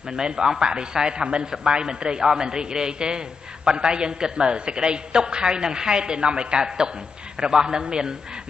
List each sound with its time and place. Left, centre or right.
0.1 s a woman's voice: right